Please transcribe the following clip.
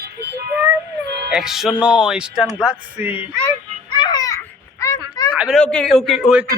109 eastern Galaxy. আবার ওকে ওকে ও একটু।